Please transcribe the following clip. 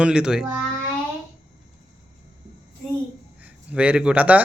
लिहितोय. Y Z. Very good. आता.